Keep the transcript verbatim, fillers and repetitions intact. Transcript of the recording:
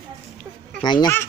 Ngañ nha.